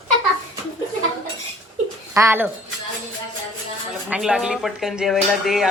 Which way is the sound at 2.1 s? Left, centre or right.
Centre.